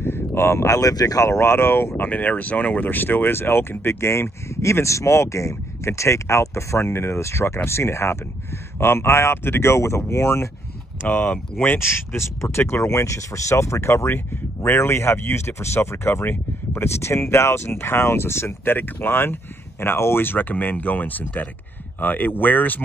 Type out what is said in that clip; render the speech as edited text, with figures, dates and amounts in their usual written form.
I lived in Colorado. I'm in Arizona where there still is elk and big game. Even small game can take out the front end of this truck, and I've seen it happen. I opted to go with a Warn winch. This particular winch is for self-recovery. Rarely have used it for self-recovery, but it's 10,000 pounds of synthetic line, and I always recommend going synthetic. It wears